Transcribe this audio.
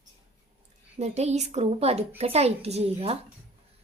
എന്നിട്ട് ഈ സ്ക്രൂ പതുക്കെ ടൈറ്റ് ചെയ്യുക.